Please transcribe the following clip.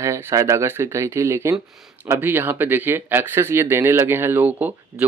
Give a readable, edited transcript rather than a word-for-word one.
है, शायद अगस्त की कही थी, लेकिन अभी यहाँ पे देखिए एक्सेस ये देने लगे हैं लोगों को जो।